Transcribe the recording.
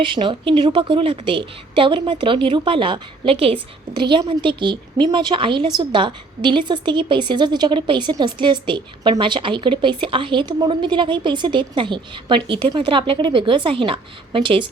प्रश्न ही निरूपा करू लागते. त्यावर मात्र निरूपाला लगेच रिया म्हणते की मी माझ्या आईलासुद्धा दिलेच असते की पैसे, जर तिच्याकडे पैसे नसले असते, पण माझ्या आईकडे पैसे आहेत म्हणून मी तिला काही पैसे देत नाही. पण इथे मात्र आपल्याकडे वेगळंच आहे ना, म्हणजेच.